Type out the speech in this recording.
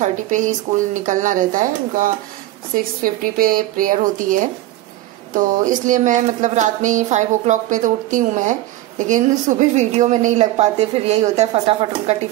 पे ही स्कूल निकलना रहता है, उनका 6:50 पे प्रेयर होती है। तो इसलिए मैं मतलब रात में ही 5 o'clock पे तो उठती हूँ मैं, लेकिन सुबह वीडियो में नहीं लग पाते, फिर यही होता है फटाफट उनका।